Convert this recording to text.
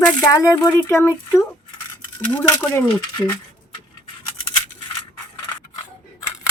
এবার ডালের বড়িটা আমি একটু গুঁড়ো করে নিচ্ছি।